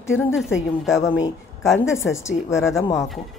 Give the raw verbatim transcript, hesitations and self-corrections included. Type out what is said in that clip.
திருந்து செய்யும் தவமே கந்த சஷ்டி விரதம் ஆகும்.